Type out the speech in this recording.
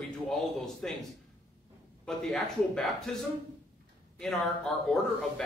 We do all of those things. But the actual baptism in our order of